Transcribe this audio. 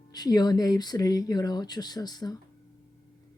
주여, 내 입술을 열어주소서.